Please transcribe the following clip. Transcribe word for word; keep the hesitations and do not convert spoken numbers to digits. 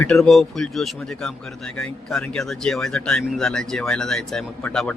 Peter भाऊ फुल जोशमध्ये काम करत आहे, कारण कारण की आता जेवायचा टायमिंग झालाय, जेवायला जायचं आहे. मग पटापट.